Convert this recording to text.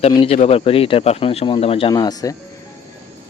আমি নিজে ব্যবহার করি, এটার পারফরমেন্স সম্বন্ধে আমার জানা আছে।